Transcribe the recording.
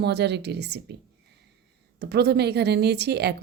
মজার একটি রেসিপি। তো প্রথমে এখানে নিয়েছি এক